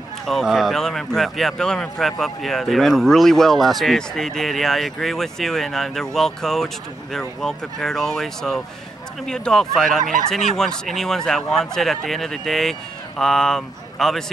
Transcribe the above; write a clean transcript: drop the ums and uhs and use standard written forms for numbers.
Okay, Bellarmine Prep. Yeah, Bellarmine Prep up. Yeah, they ran really well last week. Yes, they did. Yeah, I agree with you. And they're well coached. They're well prepared always. So it's going to be a dogfight. I mean, it's anyone's that wants it at the end of the day. Obviously,